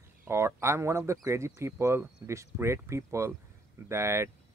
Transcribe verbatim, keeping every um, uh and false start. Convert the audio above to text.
Or I'm one of the crazy people, desperate people that.